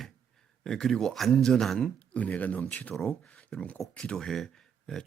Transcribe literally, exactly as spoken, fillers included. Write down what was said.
그리고 안전한 은혜가 넘치도록 여러분 꼭 기도해.